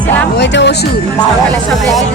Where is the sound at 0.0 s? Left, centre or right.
Centre.